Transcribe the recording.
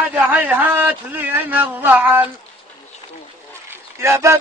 هيهات لينا الضعن يا.